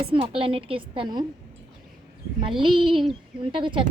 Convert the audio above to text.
మొక్కలన్నిటికీ ఇస్తాను. మళ్ళీ ఉంటుంది చెత్త.